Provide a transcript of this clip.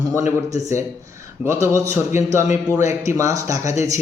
মনে পড়তেছে, গত বছর কিন্তু আমি পুরো একটি মাস ঢাকাতে।